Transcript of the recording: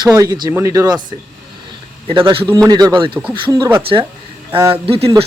সহই কিনছি, মনিটরও আছে। এটা দা শুধু মনিটর বাজাইতো, খুব সুন্দর বাচ্চা, 2-3 বছর।